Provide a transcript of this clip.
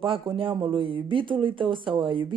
Pacul neamului iubitului tău sau a iubitei.